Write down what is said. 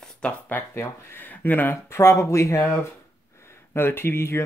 Stuff back there. I'm gonna probably have another TV here.